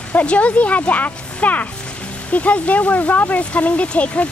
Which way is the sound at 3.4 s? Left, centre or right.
Left.